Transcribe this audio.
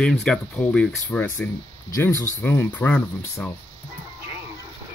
James got the Pony Express, and James was feeling proud of himself. James was.